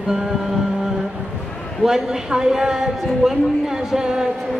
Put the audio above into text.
والحياة والنجاة.